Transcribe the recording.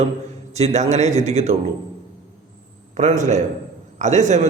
അങ്ങനെ ചിന്തിക്കത്തുള്ളൂ. മനസ്സിലായോ? അതേസമയം.